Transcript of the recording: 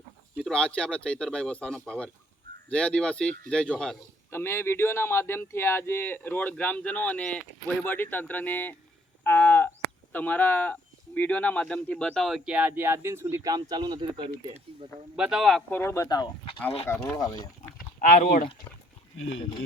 મિત્રો, આ છે આપણા ચૈતરભાઈ વસાવાનો પાવર. જય આદિવાસી, જય જોહાર. તમે વિડીયોના માધ્યમથી આજે રોડ ગ્રામજનો અને વહીવટી તંત્રને આ તમારા વિડીયોના માધ્યમથી બતાવો કે આજે આજ દિન સુધી કામ ચાલુ નથી કર્યું તે બતાવો, આખો રોડ બતાવો. હા, રોડ આવે. આ રોડ.